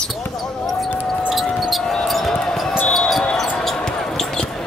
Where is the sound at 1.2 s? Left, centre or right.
Centre.